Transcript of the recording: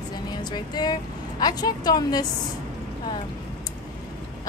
Zinnia's right there. I checked on this.